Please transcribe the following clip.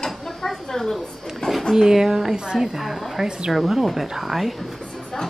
The prices are a little spendy. Yeah, I see that. Prices are a little bit high.